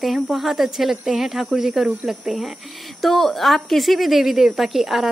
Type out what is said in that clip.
हैं, बहुत अच्छे लगते हैं, ठाकुर जी का रूप लगते हैं। तो आप किसी भी देवी देवता की आराधना।